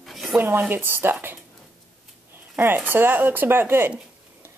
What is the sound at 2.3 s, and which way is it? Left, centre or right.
Speech, right.